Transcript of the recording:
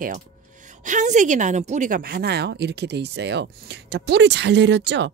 황색이 나는 뿌리가 많아요. 이렇게 돼 있어요. 자, 뿌리 잘 내렸죠?